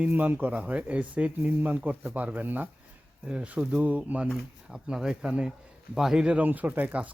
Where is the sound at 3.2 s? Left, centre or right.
Centre.